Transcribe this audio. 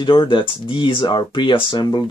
Consider that these are pre-assembled.